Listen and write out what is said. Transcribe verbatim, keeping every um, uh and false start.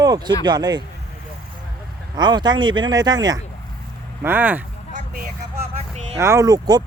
สุดยอดเลย เอาทางนี้เป็นทางไหนทางเนี่ย มา พักเบรกครับพ่อพักเบรก เอาลูกกบ